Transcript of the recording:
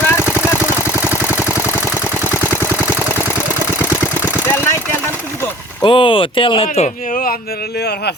তেল নাই, তেল দাম তুমি। ও, তেল নাই তো।